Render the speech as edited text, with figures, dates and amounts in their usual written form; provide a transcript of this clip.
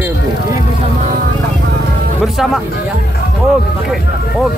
Bersama. Oke.